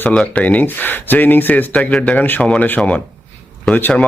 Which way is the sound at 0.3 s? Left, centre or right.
Left.